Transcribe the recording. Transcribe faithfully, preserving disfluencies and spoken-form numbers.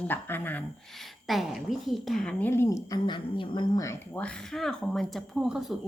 ำดับอนันต์ แต่วิธีการเนี้ยลิมิตอนันต์เนี่ยมันหมายถึงว่าค่าของมันจะพุ่งเข้าสู่